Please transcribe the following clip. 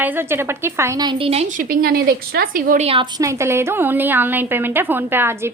Price వచ్చేటప్పటికి 599. Shipping అనేది extra. COD option అయితే లేదు. Only online పేమెంటే, PhonePe, RG.